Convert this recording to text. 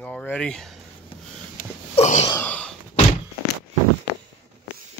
Already.